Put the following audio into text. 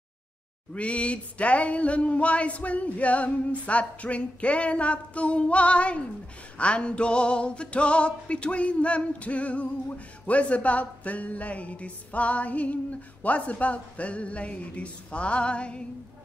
Redesdale and wise William sat drinking at the wine, and all the talk between them two was about the ladies fine, was about the ladies fine.